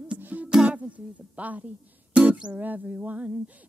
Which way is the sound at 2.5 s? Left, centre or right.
Right.